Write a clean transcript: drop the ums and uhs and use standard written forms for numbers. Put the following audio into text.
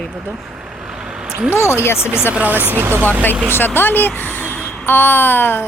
Приводу. Ну, я собі забрала свій товар та й пішла далі. А